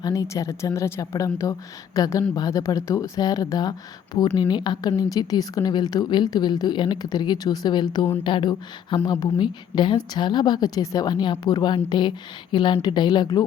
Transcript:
అని శరత్చంద్ర చెప్పడంతో గగన్ బాధపడుతూ శారద పూర్ణిని అక్కడి నుంచి తీసుకుని వెళ్తూ వెళ్తూ వెళ్తూ వెనక్కి తిరిగి చూస్తూ వెళ్తూ ఉంటాడు. అమ్మ భూమి, డ్యాన్స్ చాలా బాగా చేసావు అని అపూర్వ అంటే ఇలాంటి డైలాగులు.